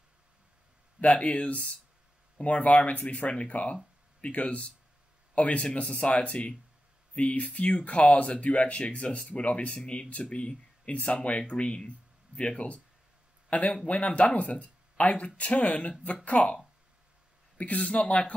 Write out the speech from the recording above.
that is a more environmentally friendly car, because obviously in the society, the few cars that do actually exist would obviously need to be in some way green vehicles. And then when I'm done with it, I return the car, because it's not my car.